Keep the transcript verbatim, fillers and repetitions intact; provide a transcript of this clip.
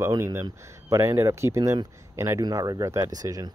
Owning them, but I ended up keeping them, and I do not regret that decision.